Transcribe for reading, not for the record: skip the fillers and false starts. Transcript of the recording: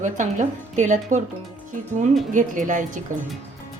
चांगलं तेलात परतून शिजवून घेतलेलं आहे चिकन हे.